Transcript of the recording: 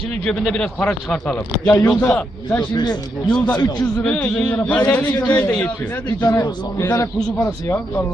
Cebinde biraz para çıkartalım. Ya yılda Yoksa sen şimdi yılda 300 lira 350 lira para 150 200 de yetiyor. Bir tane kuzu parası ya. Allah.